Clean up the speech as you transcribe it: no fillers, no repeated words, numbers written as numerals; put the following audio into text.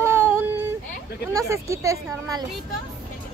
Unos esquites normales.